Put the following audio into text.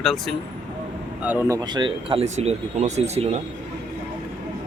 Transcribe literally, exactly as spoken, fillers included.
Metal seal, আর অন্য পাশে খালি ছিল আর কি, কোনো সিল ছিল না।